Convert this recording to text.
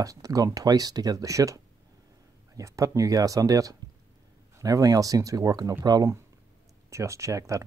gun twice to get it to shoot, and you've put new gas into it, and everything else seems to be working no problem, just check that